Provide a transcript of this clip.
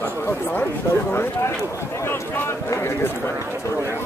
I guess you went.